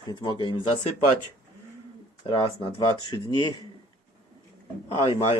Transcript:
Więc mogę im zasypać raz na 2-3 dni. A i mają.